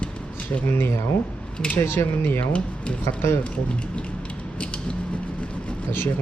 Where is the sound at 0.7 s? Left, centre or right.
Left.